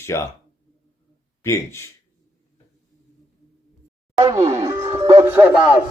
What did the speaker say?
5. To trzeba.